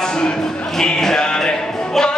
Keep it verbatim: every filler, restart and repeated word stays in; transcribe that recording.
好きだね。